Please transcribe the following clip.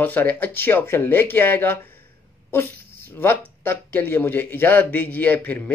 बहुत सारे अच्छे ऑप्शन लेके आएगा। उस वक्त तक के लिए मुझे इजाज़त दीजिए, फिर।